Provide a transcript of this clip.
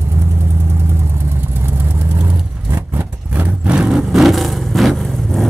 (no speech)